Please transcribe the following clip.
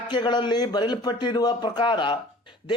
ವಾಕ್ಯಗಳಲ್ಲಿ ಬರೆಯಲ್ಪಟ್ಟಿರುವ ಪ್ರಕಾರ.